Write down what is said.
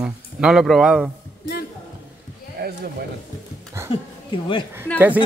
No lo he probado. No. Esos son buenos. Qué bueno. No. ¿Qué sí?